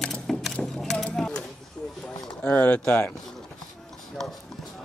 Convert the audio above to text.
Early time.